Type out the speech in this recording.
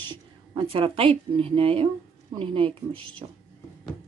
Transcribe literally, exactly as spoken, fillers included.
وانت راه طيب من هنايا ومن هنايا كما شفتوا.